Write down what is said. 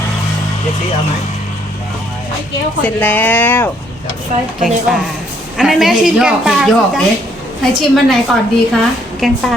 เจซี่เอาไหม เสร็จแล้ว แกงป่าอันไหนแม่ชิมแกงป่า ยอกเอ๊ะให้ชิมอันไหนก่อนดีคะ แกงป่า